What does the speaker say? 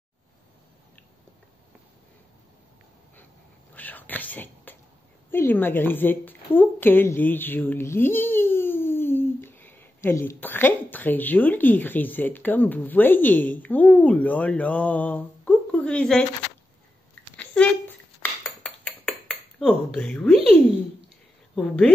Bonjour Grisette. Où elle est ma Grisette? Oh, qu'elle est jolie! Elle est très très jolie, Grisette, comme vous voyez. Oh là là! Coucou Grisette. Grisette. Oh ben oui! Oh ben.